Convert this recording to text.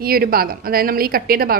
ഈ ഒരു ഭാഗം, അതായത് നമ്മൾ ഈ കട്ട് ചെയ്ത ഭാഗം.